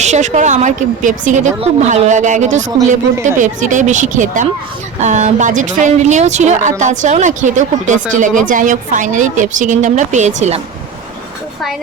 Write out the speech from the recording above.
বিশ্বাস করো, আমার পেপসি খেতে খুব ভালো লাগে। আগে তো স্কুলে পড়তে পেপসিটাই বেশি খেতাম, বাজেট ফ্রেন্ডলিও ছিল, আর তাছাড়াও না খেতেও খুব টেস্টি লাগে। যাই হোক, ফাইনালি পেপসি কিন্তু আমরা পেয়েছিলাম।